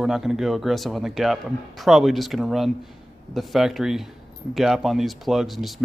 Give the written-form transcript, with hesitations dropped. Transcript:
We're not going to go aggressive on the gap. I'm probably just going to run the factory gap on these plugs and just